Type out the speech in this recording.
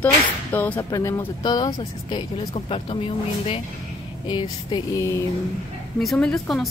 Todos aprendemos de todos, así es que yo les comparto mi humilde, y mis humildes conocimientos.